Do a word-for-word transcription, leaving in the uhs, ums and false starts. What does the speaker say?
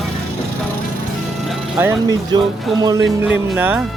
Ayan, medyo kumulimlim na.